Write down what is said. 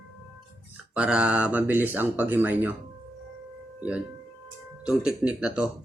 Para mabilis ang paghimay nyo. Yun. Itong technique na to.